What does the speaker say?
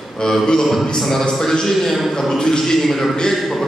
Было подписано распоряжение об утверждении мероприятий по